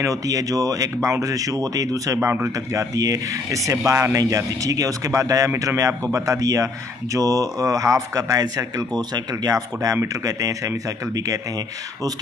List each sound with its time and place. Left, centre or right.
0.0 s speech: right
2.2 s speech: right